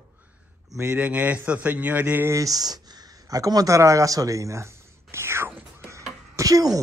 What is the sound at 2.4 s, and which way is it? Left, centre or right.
Speech, right.